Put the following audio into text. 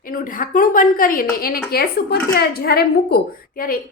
એનું ઢાંકણું બંધ કરીને એને ગેસ ઉપર ત્યાં જ્યારે મૂકો ત્યારે.